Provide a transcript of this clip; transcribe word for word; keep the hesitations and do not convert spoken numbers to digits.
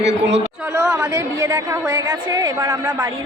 কোনো চলো, আমাদের বিয়ে দেখা হয়ে গেছে, এবার আমরা বাড়ির।